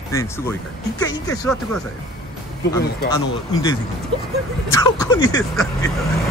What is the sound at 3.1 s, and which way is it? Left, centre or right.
Speech, centre.